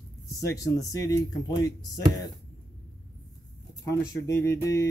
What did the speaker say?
Sex and the City complete set. The Punisher DVD.